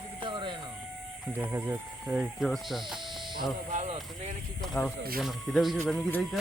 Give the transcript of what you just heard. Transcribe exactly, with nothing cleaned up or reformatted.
দেখা যাক। এই কি অবস্থা? ভালো, তুমি এখানে কি করছো? আও, এখানে কিদা হইছে? আমি কিদা হইতা?